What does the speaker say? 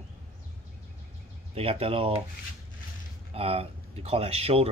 They got that little, they call that shoulder.